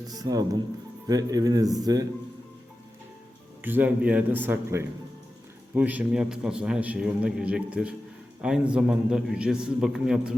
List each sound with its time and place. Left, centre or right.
0.0 s a man's voice: centre
3.6 s a man's voice: centre